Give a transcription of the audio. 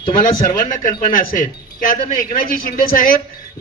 तुम्हाला सर्वांना कल्पना असेल की आदरणीय एकनाथजी शिंदे साहेब.